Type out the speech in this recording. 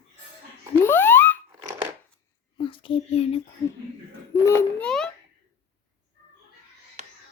Ne? Maskeyi bir yerine koy. Ne?